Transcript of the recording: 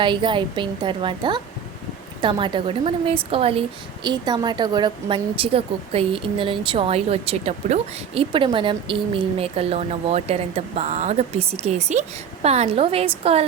డ్రైగా అయిపోయిన తర్వాత టమాటా కూడా మనం వేసుకోవాలి. ఈ టమాటా కూడా మంచిగా కుక్ అయ్యి ఇందులో నుంచి ఆయిల్ వచ్చేటప్పుడు ఇప్పుడు మనం ఈ మీల్ మేకర్లో ఉన్న వాటర్ అంతా బాగా పిసికేసి ప్యాన్లో వేసుకోవాలి.